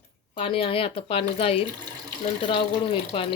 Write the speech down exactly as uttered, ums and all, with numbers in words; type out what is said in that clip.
पाणी आहे, आता पाणी जाईल, नंतर अवघड होईल पाणी.